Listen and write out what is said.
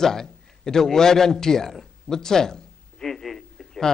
যায়, এটা wire and tear, বুঝছেন? জি জি। হ্যাঁ।